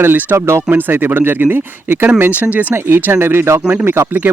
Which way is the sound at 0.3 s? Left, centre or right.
Right.